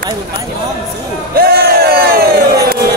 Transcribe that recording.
ไปน้องสู้